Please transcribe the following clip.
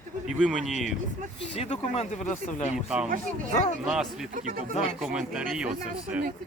І ви мені Всі документи предоставляємо. І там наслідки, побой, коментарі, оце все.